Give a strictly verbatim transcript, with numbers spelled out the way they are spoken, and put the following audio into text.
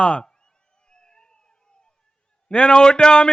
నేను ఒకటే హామీ.